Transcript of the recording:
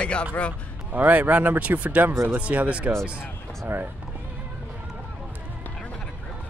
I got, bro. All right, round number 2 for Denver. Let's see how this goes. All right. I don't know how to grip.